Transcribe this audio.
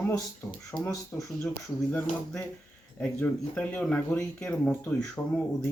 সমস্ত সুযোগ সুবিধার মধ্যে একজন ইতালীয় নাগরিকের মতোই সম।